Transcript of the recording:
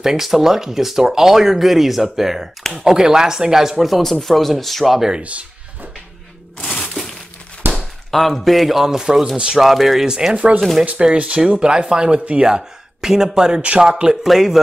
Thanks to Lookk, you can store all your goodies up there. Okay, last thing, guys, we're throwing some frozen strawberries. I'm big on the frozen strawberries and frozen mixed berries too, but I find with the peanut butter chocolate flavor,